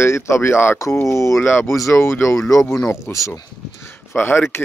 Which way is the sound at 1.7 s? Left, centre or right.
Left.